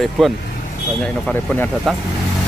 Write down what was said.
Reborn, banyak Innova Reborn yang datang.